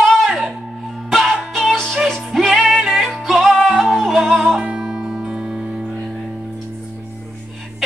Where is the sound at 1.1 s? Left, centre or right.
Centre.